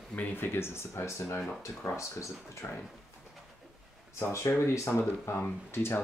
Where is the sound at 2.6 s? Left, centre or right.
Left.